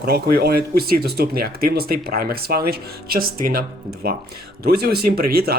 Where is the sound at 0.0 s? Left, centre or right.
Right.